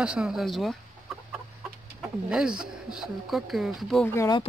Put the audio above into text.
Ça se voit. Punaise, quoique, faut pas ouvrir la porte.